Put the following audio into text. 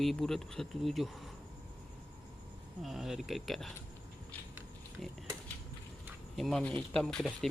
2217. Dah dekat-dekat dah. Memang minyak hitam aku dah.